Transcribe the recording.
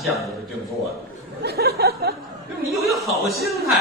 像就是定做的。你有一个好的心态。